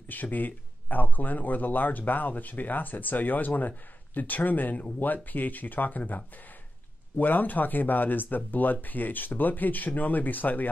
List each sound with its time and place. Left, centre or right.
0.1 s speech: left